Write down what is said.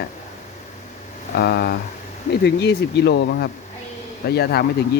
ไม่ถึง 20 กิโลมั้งครับ ระยะทางไม่ถึง